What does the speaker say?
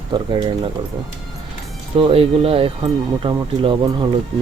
তরকারি রান্না করব। তো এইগুলা এখন মোটামুটি লবণ হলুদ।